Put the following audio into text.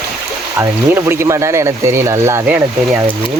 அவன் மீன் பிடிக்க மாட்டான்னு எனக்கு தெரியும், நல்லாவே எனக்கு தெரியும். அவன் மீன்.